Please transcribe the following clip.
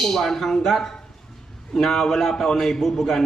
Hanggat na wala pa ako naibubuga.